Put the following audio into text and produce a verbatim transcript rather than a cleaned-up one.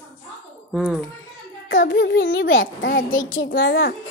हम्म। कभी भी नहीं बैठता है, देखिएगा ना।